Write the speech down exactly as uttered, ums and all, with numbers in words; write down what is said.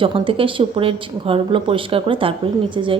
যখন থেকে এসে উপরের ঘরগুলো পরিষ্কার করে তারপরে নিচে যাই।